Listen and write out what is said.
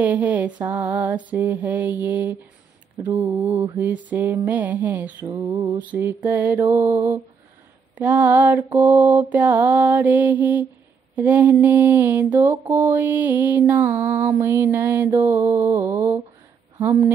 एहसास है ये, रूह से महसूस करो। प्यार को प्यार ही रहने दो, कोई नाम न दो। हमने।